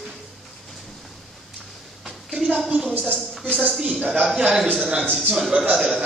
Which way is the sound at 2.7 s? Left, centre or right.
Right.